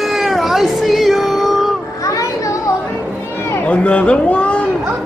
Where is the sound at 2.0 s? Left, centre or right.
Left.